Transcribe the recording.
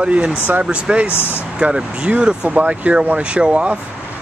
In cyberspace, got a beautiful bike here I want to show off.